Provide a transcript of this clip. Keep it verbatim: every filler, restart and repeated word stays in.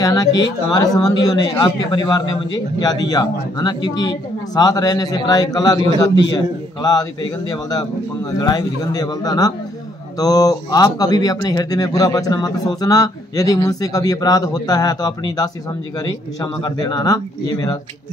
है ना कि तुम्हारे संबंधियों ने, आपके परिवार ने मुझे क्या दिया है ना, क्योंकि साथ रहने से प्राय कला भी हो जाती है, कला आदि पे गंदे बोलता, लड़ाई भी गंदे बोलता ना। तो आप कभी भी अपने हृदय में बुरा वचन मत सोचना। यदि मुझसे कभी अपराध होता है तो अपनी दासी समझ कर ही क्षमा कर देना ना, ये मेरा।